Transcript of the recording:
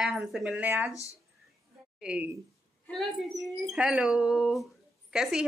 हमसे मिलने आज। हेलो दीदी। हेलो, कैसी?